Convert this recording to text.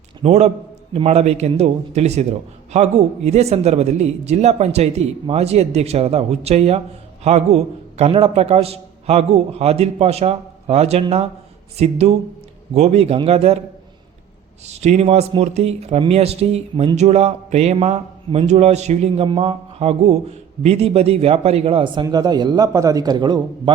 ಮಾಡಬೇಕೆಂದು ತಿಳಿಸಿದರು. ಹಾಗೂ ಇದೇ ಸಂದರ್ಭದಲ್ಲಿ ಜಿಲ್ಲಾ ಪಂಚಾಯಿತಿ ಮಾಜಿ ಅಧ್ಯಕ್ಷರಾದ ಹುಚ್ಚಯ್ಯ ಹಾಗೂ ಕನ್ನಡ ಪ್ರಕಾಶ್ ಹಾಗೂ ಆದಿಲ್ ಪಾಷಾ, ರಾಜಣ್ಣ, ಸಿದ್ದು, ಗೋಬಿ ಗಂಗಾಧರ್, ಶ್ರೀನಿವಾಸ ಮೂರ್ತಿ, ರಮ್ಯಾಶ್ರೀ, ಮಂಜುಳಾ, ಪ್ರೇಮ, ಮಂಜುಳಾ ಶಿವಲಿಂಗಮ್ಮ ಹಾಗೂ ಬೀದಿ ಬದಿ ವ್ಯಾಪಾರಿಗಳ ಸಂಘದ ಎಲ್ಲ ಪದಾಧಿಕಾರಿಗಳು.